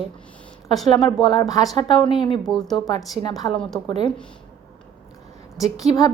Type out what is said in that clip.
আসলে আমার বলার ভাষাটাও নেই, আমি বলতেও পারছি না ভালো মতো করে যে কীভাবে।